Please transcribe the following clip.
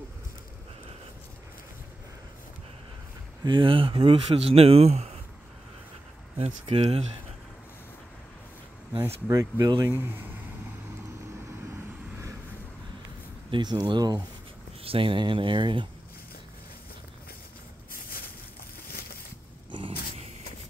Yeah, roof is new. That's good. Nice brick building. Decent little St. Ann area.